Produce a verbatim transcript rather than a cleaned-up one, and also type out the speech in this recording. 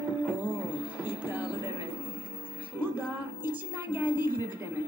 Oo, iddialı Demet. Bu da içinden geldiği gibi bir Demet.